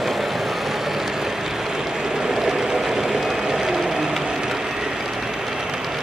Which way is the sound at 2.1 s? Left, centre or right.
Centre.